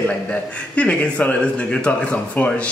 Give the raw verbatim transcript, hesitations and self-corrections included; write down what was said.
Like that. He making sound like this nigga talking some foreign.